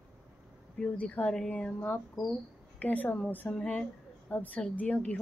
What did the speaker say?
View दिखा रहे हैं हम आपको, कैसा मौसम है। अब सर्दियों की।